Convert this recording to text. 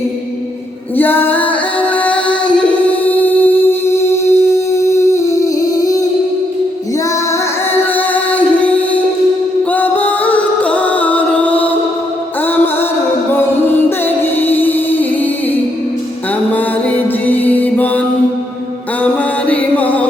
ইয়া এলাহি, ইয়া এলাহি, কবুল করো আমার বন্দেগি, আমার জীবন, আমার।